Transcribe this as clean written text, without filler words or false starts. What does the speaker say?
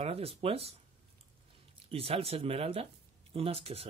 Después y salsa esmeralda, unas